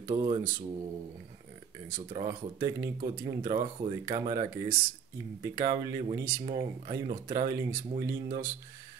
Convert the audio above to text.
Todo en su trabajo técnico. Tiene un trabajo de cámara que es impecable, buenísimo. Hay unos travelings muy lindos.